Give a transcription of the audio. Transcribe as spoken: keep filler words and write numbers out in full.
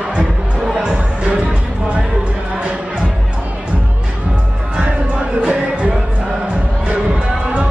I just want to take your time.